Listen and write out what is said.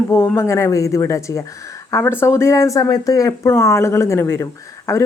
പോകുമ്പോൾ ഇങ്ങനെ എഴുതി വിടുക ചെയ്യുക. അവിടെ സൗദിയിലായ സമയത്ത് എപ്പോഴും ആളുകൾ ഇങ്ങനെ വരും. അവർ.